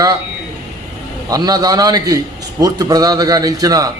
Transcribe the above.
అన్నదానానికి స్ఫూర్తి ప్రదాతగా నిలిచిన.